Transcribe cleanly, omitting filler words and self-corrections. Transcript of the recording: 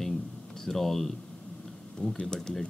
These are all okay, but let